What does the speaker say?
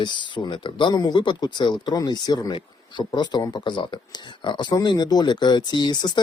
Сунете. В даному випадку це електронний сірник, щоб просто вам показати. Основний недолік цієї системи.